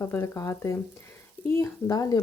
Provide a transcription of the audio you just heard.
Фабрикати. І далі.